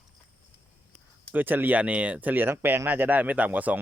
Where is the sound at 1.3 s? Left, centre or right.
Right.